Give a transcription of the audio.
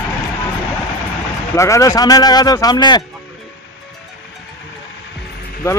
लगा दो सामने, लगा दो सामने।